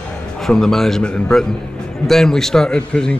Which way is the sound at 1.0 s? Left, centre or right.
Centre.